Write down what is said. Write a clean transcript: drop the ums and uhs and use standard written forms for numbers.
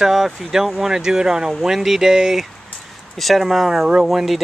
If you don't want to do it on a windy day, you set them out on a real windy day.